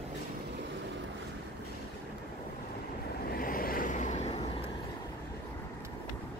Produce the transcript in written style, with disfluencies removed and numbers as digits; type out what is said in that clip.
(no speech)